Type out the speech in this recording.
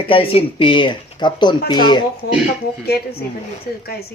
ใกล้สิ้นปีกับต้นปี พ.ศ. 66 กับ 67 จังซี่เพิ่นสิซื้อใกล้